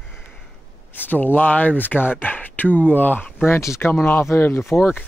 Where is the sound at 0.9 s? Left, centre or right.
Left.